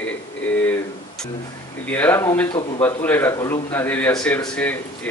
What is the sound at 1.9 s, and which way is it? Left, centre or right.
Speech, centre.